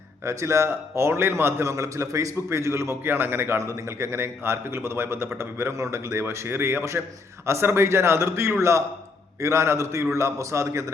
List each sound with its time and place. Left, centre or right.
0.3 s a man's voice: right